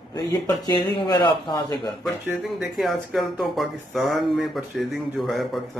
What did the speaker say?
तो ये परचेजिंग वगैरह आप कहाँ से करते हैं? परचेजिंग देखिए, आजकल तो पाकिस्तान में परचेजिंग जो है, पाकिस्तान।